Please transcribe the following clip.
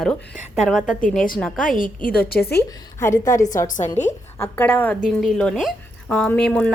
తర్వాత తినేసినాక ఇది వచ్చేసి హరిత రిసార్ట్స్ అండి. అక్కడ దిండిలోనే మేమున్న.